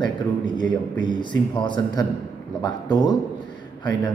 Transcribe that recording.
ដែលគ្រូនិយាយអំពី simple sentence ល្បះទោលហើយនឹង។